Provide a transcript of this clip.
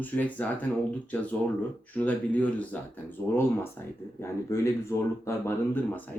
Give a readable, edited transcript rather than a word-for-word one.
Bu süreç zaten oldukça zorlu. Şunu da biliyoruz zaten. Zor olmasaydı, yani böyle bir zorluklar barındırmasaydı.